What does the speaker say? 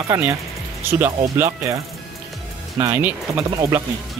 Makan ya, sudah oblak ya. Nah, ini teman-teman oblak nih.